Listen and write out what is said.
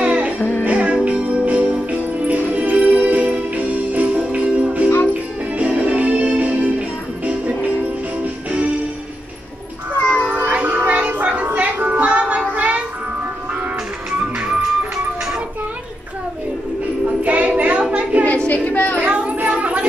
Are you ready for the second one, my friends? Okay, bells, my friends. Okay, shake your bells. Bells, bells. I want